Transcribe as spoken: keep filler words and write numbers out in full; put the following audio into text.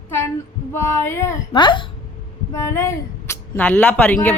தன் வாழ ஆ? வள. நல்லா பாரு இங்கே.